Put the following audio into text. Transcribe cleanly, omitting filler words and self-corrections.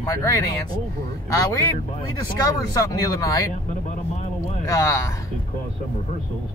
My great aunts. We discovered something the other night. About a mile away. It caused some rehearsals.